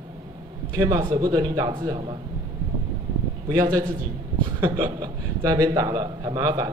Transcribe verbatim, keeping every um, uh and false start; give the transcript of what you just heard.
Canva 舍不得你打字好吗？不要再自己在那边打了，很麻烦。